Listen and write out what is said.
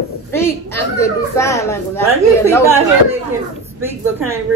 Speak, I can just do sign language. I still Like you people out here that can speak but can't read.